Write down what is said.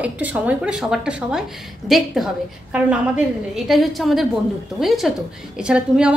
একটু সময় করে সবারটা সবাই দেখতে হবে, কারণ আমাদের এটাই হচ্ছে আমাদের বন্ধুত্ব, বুঝেছো তো? এছাড়া তুমি আমার।